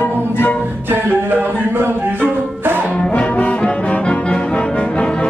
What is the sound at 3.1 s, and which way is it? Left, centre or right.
Brass instrument, left.